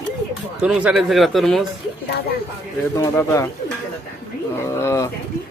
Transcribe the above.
তরমুজ আনিয়েছে কেনা? তরমুজ এ তোমার দাদা। ও।